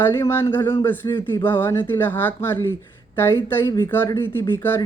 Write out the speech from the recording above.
खाली मान घालून बसली होती. भावानं तिला हाक मारली, ताई ताई, भिकारडी ती भिकारडी.